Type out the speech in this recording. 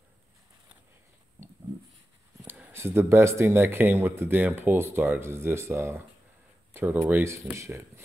This is the best thing that came with the damn Pullstart, is this turtle racing shit.